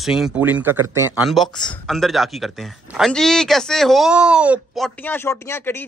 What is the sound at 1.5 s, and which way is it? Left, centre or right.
Speech, centre.